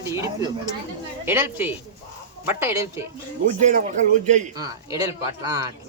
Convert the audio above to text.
ఇడిపు ఎడల్పు చేయి, బట్ట ఎడల్పు చేయి. లూజ్ చేయి, ఒక లూజ్ చేయి. ఎడల్పు అట్లా అట్లా.